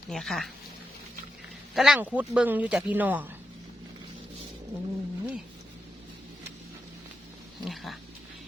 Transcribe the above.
เนี่ยค่ะ กำลังขุดเบิ่งอยู่จ้ะพี่น้อง โอ้ย เนี่ยค่ะ